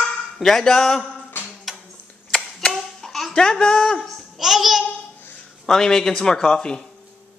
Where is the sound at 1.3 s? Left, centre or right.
Left.